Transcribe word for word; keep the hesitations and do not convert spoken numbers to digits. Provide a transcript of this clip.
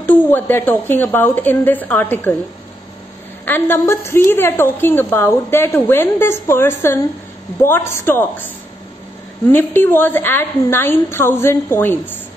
Two, what they're talking about in this article. And number three, they're talking about that when this person bought stocks, Nifty was at nine thousand points.